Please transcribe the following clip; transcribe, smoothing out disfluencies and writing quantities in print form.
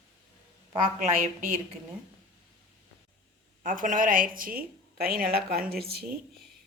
பார்க்கலாம் எப்படி இருக்குன்னு. Half an hour ஆயிடுச்சு. கை நல்லா காஞ்சிருச்சு.